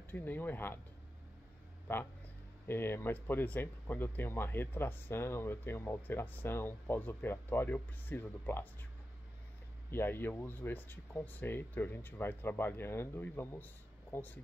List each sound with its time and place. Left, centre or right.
0.1 s speech: left
1.9 s speech: left
9.8 s speech: left